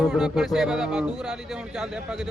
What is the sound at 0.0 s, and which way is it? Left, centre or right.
Speech, centre.